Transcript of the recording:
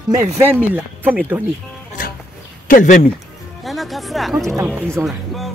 Mais 20 000 là, faut me donner. Quel 20 000? Quand tu étais en prison là.